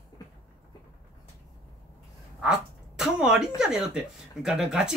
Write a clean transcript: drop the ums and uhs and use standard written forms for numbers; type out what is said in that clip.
あったもありんじゃねえのって。ガチ。